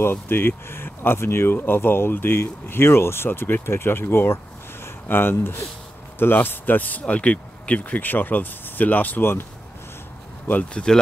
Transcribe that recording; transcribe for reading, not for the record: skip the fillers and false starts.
Of the Avenue of all the heroes of the Great Patriotic War, and the last, that's, I'll give a quick shot of the last one. Well, the